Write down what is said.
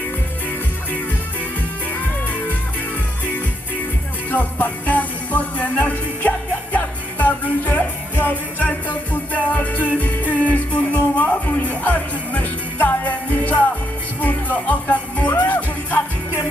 Z kozbakami spodnie nosi, kwiat, kwiat, kwiat na bluzie, robi często smutne oczy i smutną ma buzię. O czym myśli tajemnicza, smutno oka młodzież, czy z haczykiem.